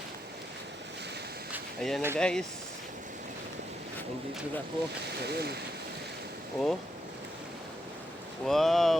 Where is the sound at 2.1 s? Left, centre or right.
Centre.